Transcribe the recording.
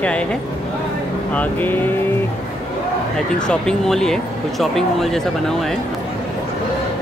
आए हैं आगे, I think shopping mall ही है, कुछ शॉपिंग मॉल जैसा बना हुआ है।